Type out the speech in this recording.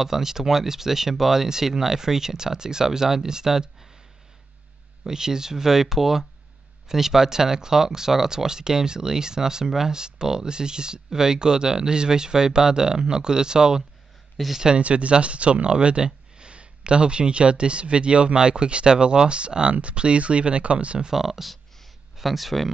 Advantage to white this position, but I didn't see the knight f3 check tactics, I resigned instead, which is very poor. Finished by 10 o'clock, so I got to watch the games at least and have some rest. But this is just very good. This is very, very bad, not good at all. This is turning into a disaster tournament already. But I hope you enjoyed this video of my quickest ever loss, and please leave any comments and thoughts. Thanks very much.